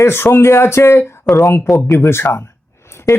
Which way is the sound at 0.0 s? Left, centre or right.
Left.